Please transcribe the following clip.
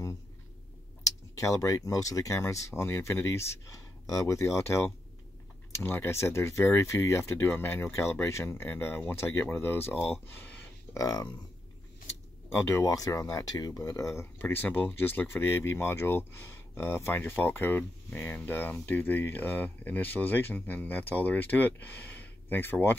calibrate most of the cameras on the Infinities with the Autel. And like I said, there's very few you have to do a manual calibration, and once I get one of those, I'll do a walkthrough on that too. But pretty simple. Just look for the AV module, find your fault code, and do the initialization, and that's all there is to it. Thanks for watching.